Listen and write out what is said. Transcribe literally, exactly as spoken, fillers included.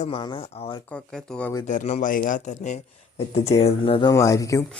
ആണ്. അവർക്കൊക്കെ തുക വിതരണം വൈകാതെ തന്നെ എത്തിച്ചേരുന്നതുമായിരിക്കും.